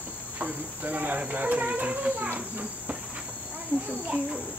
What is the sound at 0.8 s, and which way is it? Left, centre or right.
Speech, right.